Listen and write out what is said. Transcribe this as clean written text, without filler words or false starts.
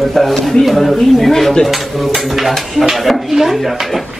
Dito lang mga natulugan nila. Talaga.